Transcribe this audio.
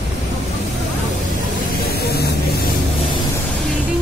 Building.